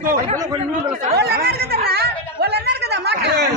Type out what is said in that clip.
వాళ్ళు అన్నారు కదన్నా, వాళ్ళు అన్నారు కదా మాట.